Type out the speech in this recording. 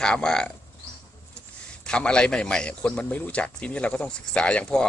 ถามว่า ทำอะไรใหม่ๆ คนมันไม่รู้จักทีนี้เราก็ต้องศึกษาอย่างพ่อ